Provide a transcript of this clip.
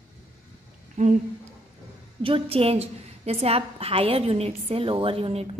जो चेंज, जैसे आप हायर यूनिट से लोअर यूनिट।